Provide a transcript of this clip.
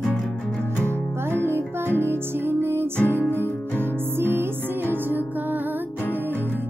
पल पल छिन छिन शीस झुका के।